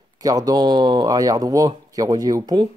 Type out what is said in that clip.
Cardan arrière droit qui est relié au pont.